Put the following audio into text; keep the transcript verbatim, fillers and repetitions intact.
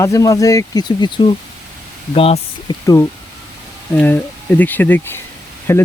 মাঝে মাঝে কিছু কিছু গাছ একটু এদিক সেদিক ফেলে।